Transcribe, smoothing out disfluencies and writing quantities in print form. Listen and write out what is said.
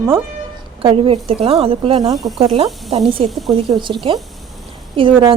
நம்ம கழுவி எடுத்துக்கலாம். அதுக்குள்ளே நான் குக்கரில் தண்ணி சேர்த்து கொதிக்க வச்சுருக்கேன். இது ஒரு